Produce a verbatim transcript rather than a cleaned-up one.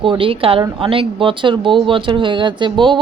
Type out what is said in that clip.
করি, কারণ অনেক বছর, বহু বছর হয়ে গেছে, বহু।